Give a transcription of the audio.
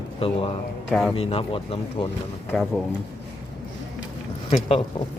ตัว ครับ มีน้ำอดน้ำทนนะครับ ครับผม